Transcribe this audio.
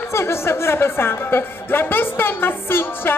Ed ossatura pesante. La testa è massiccia.